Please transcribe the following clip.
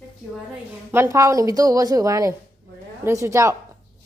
จักสิว่าได้หยัง มันเผานี่มีตู้ว่าซื้อมานี่ บ่แล้ว เรือชูเจ้า